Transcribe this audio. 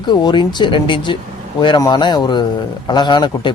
1 inch 2 inch உயரமான ஒரு அழகான குட்டை.